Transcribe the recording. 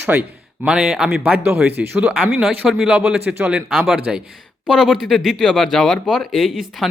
মানে আমি বাধ্য হয়েছি। শুধু আমি নয়, শর্মিলা বলেছে চলেন আবার যাই। পরবর্তীতে দ্বিতীয়বার যাওয়ার পর এই স্থান।